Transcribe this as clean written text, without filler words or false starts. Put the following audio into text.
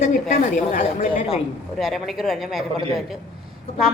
ഇട്ടാൽ മതി, നമ്മളെല്ലാവരും കഴിക്കും. ഒരു അരമണിക്കൂർ കഴിഞ്ഞ് മേശപ്പുറത്ത് വെച്ച്.